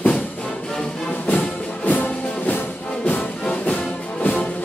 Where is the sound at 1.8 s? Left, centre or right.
Left.